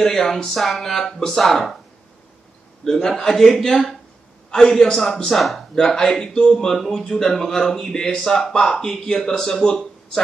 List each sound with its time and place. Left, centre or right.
0.0 s speech: centre
2.8 s speech: centre
6.7 s speech: centre
7.9 s speech: left
8.2 s speech: centre